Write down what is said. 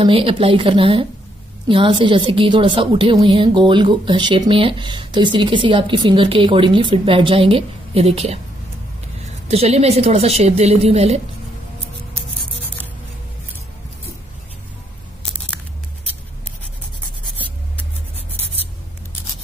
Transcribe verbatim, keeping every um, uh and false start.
हमें अप्लाई करना है। यहाँ से जैसे कि थोड़ा सा उठे हुए हैं, गोल शेप में है, तो इस तरीके से आपकी फिंगर के अकॉर्डिंगली फिट बैठ जाएंगे। ये देखिए, तो चलिए मैं इसे थोड़ा सा शेप दे लेती हूँ पहले।